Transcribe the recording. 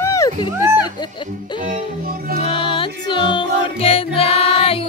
Gacho, porque traigo.